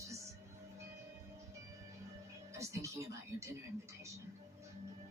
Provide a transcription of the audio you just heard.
I was thinking about your dinner invitation.